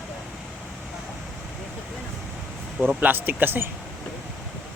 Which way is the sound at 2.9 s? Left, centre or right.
Right.